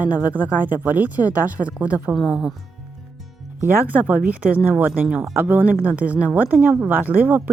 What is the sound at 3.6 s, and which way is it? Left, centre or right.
Speech, right.